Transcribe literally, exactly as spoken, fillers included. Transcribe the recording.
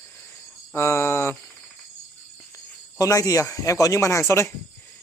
À, hôm nay thì em có những mặt hàng sau đây.